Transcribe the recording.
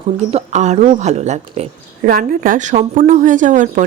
কিন্তু আরও ভালো লাগবে। রান্নাটা সম্পূর্ণ হয়ে যাওয়ার পর।